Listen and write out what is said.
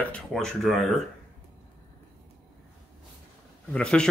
Washer dryer. I have an efficient.